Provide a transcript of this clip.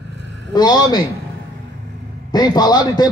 O homem tem falado e tem